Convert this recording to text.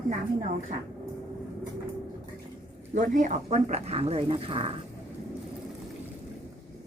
น้ำให้น้องค่ะ ลดให้ออกก้นกระถางเลยนะคะ